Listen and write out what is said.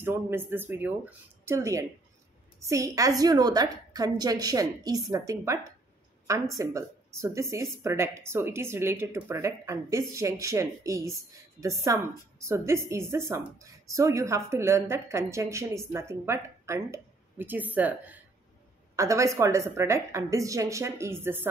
Don't miss this video till the end. See, as you know that conjunction is nothing but and symbol. So this is product. So it is related to product, and disjunction is the sum. So this is the sum. So you have to learn that conjunction is nothing but and, which is otherwise called as a product, and disjunction is the sum.